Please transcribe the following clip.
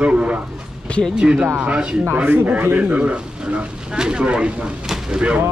都有啊。便宜啦，哪是不便宜？